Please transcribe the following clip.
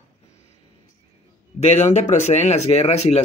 ¿De dónde proceden las guerras y las